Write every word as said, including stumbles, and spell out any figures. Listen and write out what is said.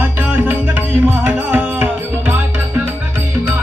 संगती महाला. शिवबाच्या संगती.